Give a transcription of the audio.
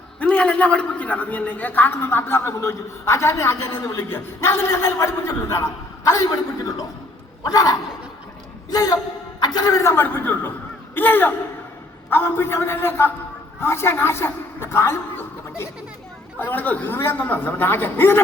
നിന്നെ ഞാൻ എല്ലാം പഠിപ്പിച്ചിട്ടാണ്. നീ എന്നെ കാണുന്ന നാട്ടുകാരുടെ മുന്നിൽ വെച്ച് ആചാര്യ ആചാര്യ എന്ന് വിളിക്കുക. ഞാൻ നിന്നെ എന്തായാലും പഠിപ്പിച്ചിട്ടുണ്ടാടാ? കളരി പഠിപ്പിച്ചിട്ടുണ്ടോ? ഉണ്ടാടാ? ഇല്ലല്ലോ. അച്ഛനെ എഴുതാൻ പഠിപ്പിച്ചിട്ടുണ്ടോ? ഇല്ലല്ലോ. അവൻ പിന്നെ അവനെന്നെ ആശാൻ ആശാൻ കാലും പറ്റിയേ അത് കീറിയാൻ തന്നെ ആശാൻ നീ നിന്നെ.